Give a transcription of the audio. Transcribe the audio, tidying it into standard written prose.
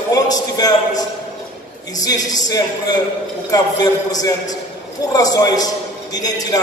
Onde estivermos, existe sempre o Cabo Verde presente, por razões de identidade.